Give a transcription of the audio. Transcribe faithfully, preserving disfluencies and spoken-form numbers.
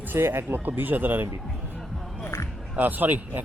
হচ্ছে এক লক্ষ বিশ হাজার আরএমবি, সরি।